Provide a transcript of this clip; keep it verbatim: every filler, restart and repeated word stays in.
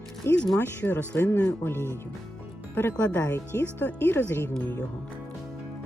І змащую рослинною олією. Перекладаю тісто і розрівнюю його.